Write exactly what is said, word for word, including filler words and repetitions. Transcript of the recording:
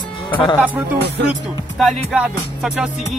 Tá fruto, fruto, tá ligado? Só que é o seguinte.